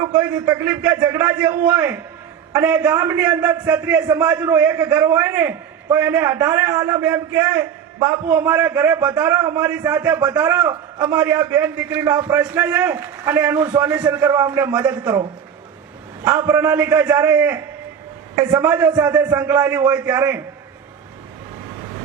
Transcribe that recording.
કોઈ તકલીફ કે ઝઘડા જેવું હોય અને ગામની અંદર ક્ષત્રિય સમાજનું એક ઘર હોય ને, તો એને અઢારે આલમ એમ કે, બાપુ, અમારા ઘરે પધારો, અમારી સાથે પધારો, અમારી આ બેન દીકરીનો આ પ્રશ્ન છે અને એનું સોલ્યુશન કરવા અમને મદદ કરો. આ પ્રણાલિકા જ્યારે એ સમાજો સાથે સંકળાયેલી હોય ત્યારે.